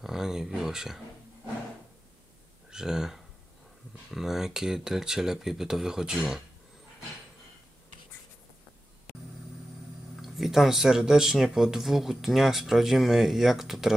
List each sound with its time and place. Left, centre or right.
0.0 s a sound: centre
2.7 s speech: centre
10.2 s speech: centre